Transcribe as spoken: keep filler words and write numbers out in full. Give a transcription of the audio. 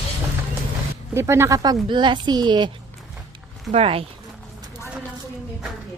Hindi pa nakapag-bless si Bri. Kung ano lang po yung may permit.